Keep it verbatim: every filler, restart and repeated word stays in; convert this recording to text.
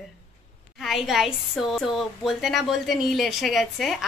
Hi guys, so তো বলতে না বলতে নীল এসে গেছে।